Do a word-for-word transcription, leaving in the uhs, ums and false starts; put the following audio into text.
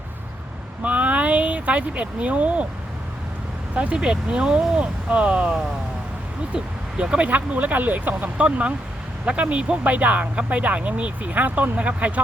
ไม้ไซส์สิบเอ็ด นิ้ว ไซส์สิบเอ็ด นิ้ว เอ่อ รู้สึกเดี๋ยวก็ไปทักดูแล้วกันเหลืออีกสองสามต้นมั้ง แล้วก็มีพวกใบด่างครับใบด่างยังมีอีกสี่ห้าต้นนะครับใครชอบ